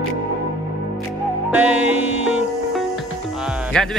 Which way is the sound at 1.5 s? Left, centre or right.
Centre.